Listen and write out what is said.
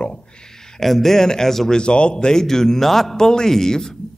And then, as a result, they do not believe.